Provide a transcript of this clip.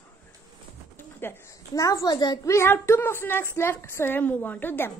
Okay. Now for that, we have two more snacks left, so let's move on to them.